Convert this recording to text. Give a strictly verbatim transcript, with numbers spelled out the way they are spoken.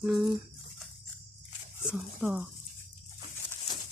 หนึ่ง สองดอก